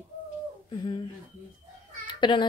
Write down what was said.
Pero no.